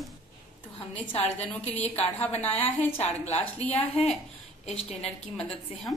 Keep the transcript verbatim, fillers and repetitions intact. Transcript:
तो हमने चार जनों के लिए काढ़ा बनाया है, चार ग्लास लिया है। स्ट्रेनर की मदद से हम।